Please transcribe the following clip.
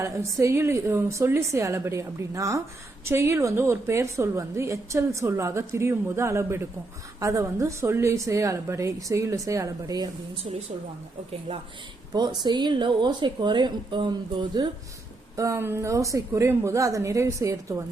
சொல்லிசை அளபடை அப்படின்னா செய்யுள் வந்து ஒரு பெயர் சொல் வந்து எச்சல் சொல்லாக திரியும் போது அளபெடுக்கும். அதை வந்து சொல்லிசை அளபடை, செய்யுளிசை அளபடை அப்படின்னு சொல்லி சொல்லுவாங்க. ஓகேங்களா? இப்போ செய்யுள்ல ஓசை குறையும் போது அதை நிறைவு செய்யறது வந்து.